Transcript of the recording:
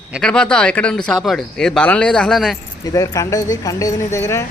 ఎక్కడ పోతావు? ఎక్కడ ఉండి సాపాడు. ఏ బలం లేదు అసలనే నీ దగ్గర. కండేది నీ దగ్గర.